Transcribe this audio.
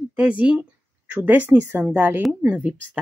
Тези чудесни сандали на Vipstyle.